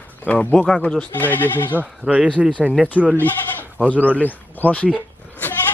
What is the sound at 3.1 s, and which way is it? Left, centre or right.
A man's voice, left.